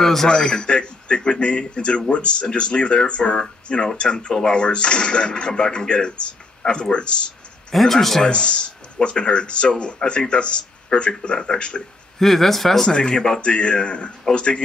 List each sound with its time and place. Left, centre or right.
0.0 s a sound: centre
0.3 s speech: left
7.7 s speech: centre
8.3 s speech: left
12.2 s speech: centre
12.9 s speech: left